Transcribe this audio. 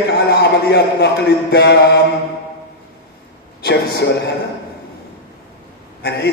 على عمليات نقل الدم؟ شايف السؤال هذا؟ هنعيد.